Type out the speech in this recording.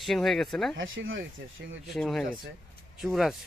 শিং হয়ে গেছে না? হ্যাঁ, শিং হয়ে গেছে, শিং হয়ে গেছে, চুর আছে।